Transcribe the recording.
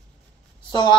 So